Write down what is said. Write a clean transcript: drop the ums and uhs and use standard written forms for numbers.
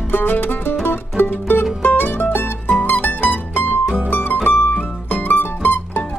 (no speech)